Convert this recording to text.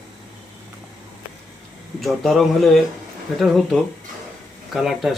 জর্দা রং হলে বেটার হতো, কালারটা।